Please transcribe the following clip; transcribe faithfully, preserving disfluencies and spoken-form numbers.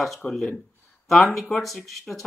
করলেন। তার নিকট শ্রীকৃষ্ণ।